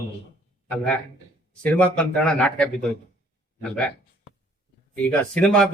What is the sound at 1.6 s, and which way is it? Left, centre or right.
A man's voice, centre.